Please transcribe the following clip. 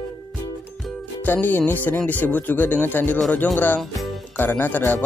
Candi ini sering disebut juga dengan Candi Loro Jonggrang karena terdapat